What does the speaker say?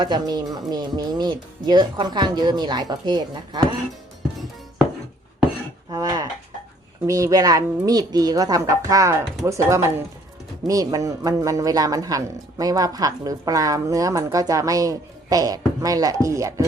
ก็จะมีมีดเยอะค่อนข้างเยอะมีหลายประเภทนะคะ เพราะว่า มีเวลามีดดีก็ทำกับข้าวรู้สึกว่ามัน มีดมันเวลามันหั่น ไม่ว่าผักหรือปลาเนื้อมันก็จะไม่แตกไม่ละเอียด